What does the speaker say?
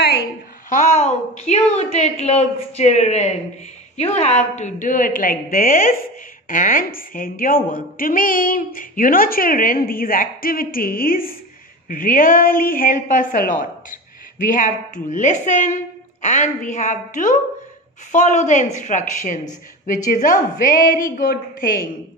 How cute it looks, children. You have to do it like this and send your work to me. You know, children, these activities really help us a lot. We have to listen and we have to follow the instructions, which is a very good thing.